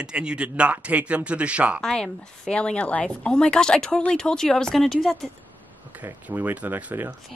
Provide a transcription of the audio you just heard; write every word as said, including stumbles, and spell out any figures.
And you did not take them to the shop. I am failing at life. Oh my gosh, I totally told you I was gonna do that. Th- Okay, can we wait till the next video?